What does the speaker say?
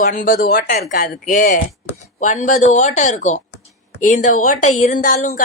9 ஓட்டை இருக்கா அதுக்கு? 9 ஓட்டை இருக்கும். இந்த ஓட்டை இருந்தாலும்.